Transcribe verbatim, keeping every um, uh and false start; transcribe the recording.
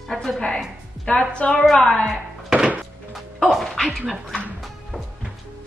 That's okay. That's all right. Oh, I do have cream.